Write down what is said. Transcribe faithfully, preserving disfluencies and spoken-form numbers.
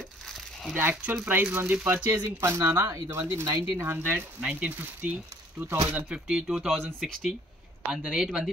இது actual price வந்து purchasing பண்ணானா இது வந்து nineteen hundred nineteen fifty two thousand fifty two thousand sixty அந்த ரேட் வந்து.